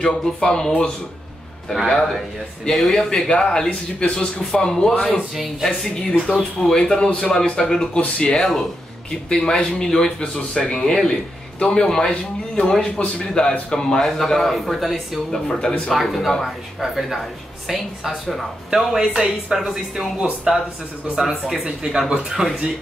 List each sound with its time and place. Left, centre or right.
0.0 s a man's voice: centre
2.7 s a man's voice: centre
5.3 s a woman's voice: centre
5.7 s a man's voice: centre
8.4 s a woman's voice: centre
9.3 s a man's voice: centre